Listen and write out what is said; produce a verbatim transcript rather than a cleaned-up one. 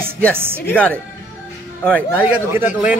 Yes, you got it. All right, now you got to get that to land.